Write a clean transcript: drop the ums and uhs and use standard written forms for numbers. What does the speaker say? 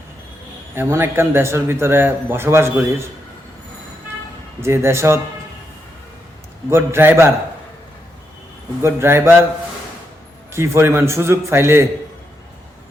এমন এক্কান দেশর ভিতরে বসবাস গরির, যে দেশত উগ্গো ড্রাইভার কি ফরিমাণ সুযোগ ফাইলে।